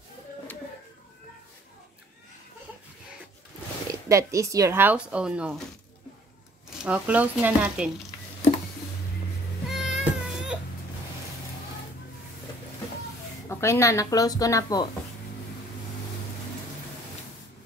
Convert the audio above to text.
That is your house? Oh no. Oh, close na natin. Okay na, na-close ko na po.